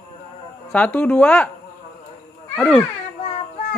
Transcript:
1, 2. Aduh.